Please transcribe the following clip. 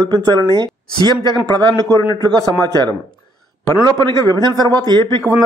కల్పించాలని సీఎం జగన్ ప్రధానిని కోరినట్లుగా సమాచారం. పనిలో పనిగా విభజన తర్వాత ఏపీకి ఉన్న